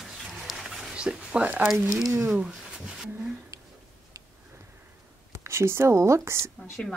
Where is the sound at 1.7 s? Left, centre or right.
Centre.